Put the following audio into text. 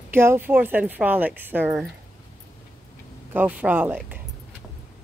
Go forth and frolic, sir. Go frolic.